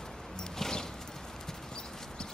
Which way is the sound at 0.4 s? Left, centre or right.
Centre.